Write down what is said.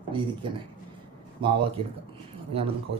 രീതിക്ക് തന്നെ മാവാക്കി എടുക്കാം. അപ്പോൾ ഞാനൊന്ന്.